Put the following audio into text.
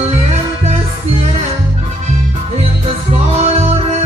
Dientes tienen dientes color.